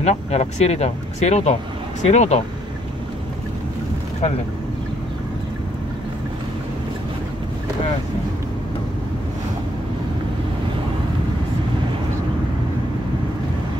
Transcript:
هنا يلا كسيري دابا، كسيري ودور، كسيري ودور، خلي.